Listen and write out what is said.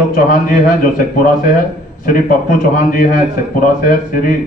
चौहान जी हैं जो शेखपुरा से है, श्री पप्पू चौहान जी हैं शेखपुरा से है, श्री